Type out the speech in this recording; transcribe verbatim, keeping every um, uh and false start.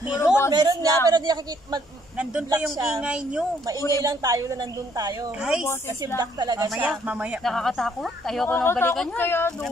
Meron, meron nga, pero di nakikita. Mag, Nandun pa yung siya. Ingay nyo. Maingay lang tayo na nandun tayo. Guys, kasi black talaga siya. Mamaya, mamaya. Nakakatakot. Ayoko nang balikan yun. Kaya.